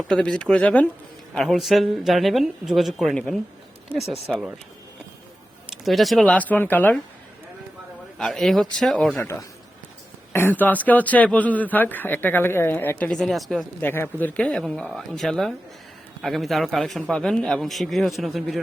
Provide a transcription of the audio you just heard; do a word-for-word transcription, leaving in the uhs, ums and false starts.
শপটাতে visit করে যাবেন, আর wholesale যারা নেবেন যোগাযোগ করে নেবেন, ঠিক আছে? সালোয়ার। তো এটা ছিল last one colour, আর এই হচ্ছে ওড়নাটা। তো আজকে হচ্ছে এই পর্যন্ত থাক। একটা কালার, একটা ডিজাইন আজকে দেখায় আপনাদেরকে, এবং ইনশাল্লাহ আগামীতে আরো কালেকশন পাবেন এবং শীঘ্রই হচ্ছে নতুন ভিডিও।